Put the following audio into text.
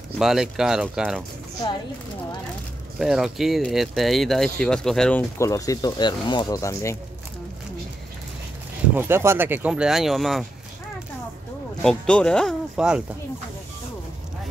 Vale caro, caro. Carísimo, vale. Pero aquí, ahí Daisy va a escoger un colorcito hermoso también. Usted falta que cumple año, mamá. Ah, hasta en octubre. Octubre, ah, falta. 15 de octubre.